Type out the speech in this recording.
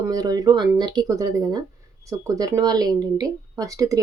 9 రోజులు అందరికీ కుదరదు కదా. సో కుదరని వాళ్ళు ఏంటంటే ఫస్ట్ 3